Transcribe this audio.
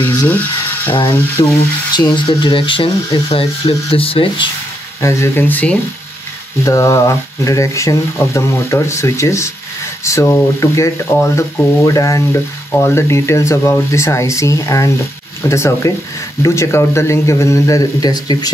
Easy. And to change the direction, if I flip the switch, as you can see, the direction of the motor switches. So to get all the code and all the details about this IC and the circuit, do check out the link given in the description.